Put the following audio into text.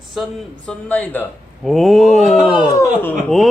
선라이더. 오. 오.